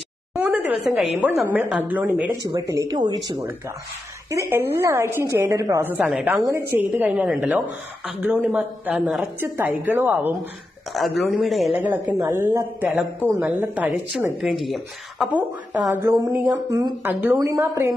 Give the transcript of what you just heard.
3 ദിവസം കഴിയുമ്പോൾ നമ്മൾ അഗ്ലോണിമയുടെ ചുവട്ടിലേക്ക് ഒഴിച്ചു കൊടുക്കുക. ഇത് എല്ലാ ആഴ്ചയും ചെയ്യേണ്ട ഒരു പ്രോസസ്സാണ് കേട്ടോ. അങ്ങനെ ചെയ്തു കഴിഞ്ഞാലുണ്ടല്ലോ അഗ്ലോണിമ നിറച്ച് തൈകളും ആവും, അഗ്ലോണിമയുടെ ഇലകളൊക്കെ നല്ല തിളക്കവും നല്ല തഴച്ചു നിൽക്കുകയും ചെയ്യും. അപ്പോൾ അഗ്ലോണിമ പ്രേമി.